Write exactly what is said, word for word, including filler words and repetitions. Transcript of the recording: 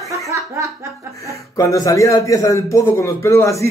Cuando salía la tía esa del pozo con los pelos así.